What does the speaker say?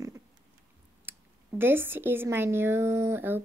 This is my new